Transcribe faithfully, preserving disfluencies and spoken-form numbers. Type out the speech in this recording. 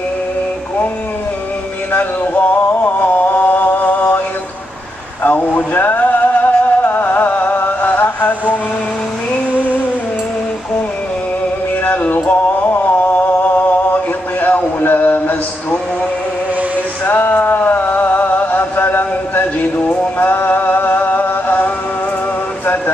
منكم من الغائط أو جاء أحد منكم من الغائط أو لامستم النساء فلم تجدوا ماء.